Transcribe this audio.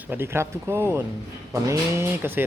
สวัสดีครับทุกคน วันนี้เกษตร